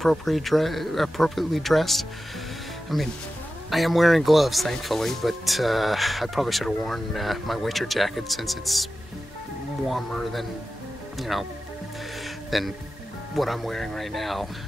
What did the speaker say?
appropriately dressed. I mean, I am wearing gloves, thankfully, but I probably should have worn my winter jacket since it's warmer than, you know, than what I'm wearing right now.